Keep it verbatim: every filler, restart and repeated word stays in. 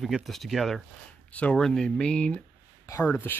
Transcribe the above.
We get this together. So we're in the main part of the